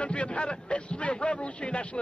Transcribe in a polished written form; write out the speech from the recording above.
Country have had a history of revolutionary nationalism.